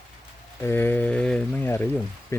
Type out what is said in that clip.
Eh, nangyari yun.